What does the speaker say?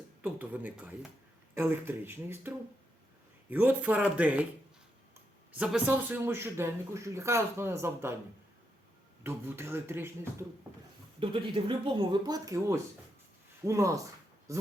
Тобто виникає електричний струм. І от Фарадей записав в своєму щоденнику, що яке основне завдання? Добути електричний струм. Тобто, діти, в будь-якому випадку, ось у нас.